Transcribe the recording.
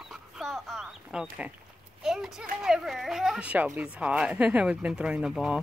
Fall off. Okay. Into the river. Shelby's hot. I've been throwing the ball.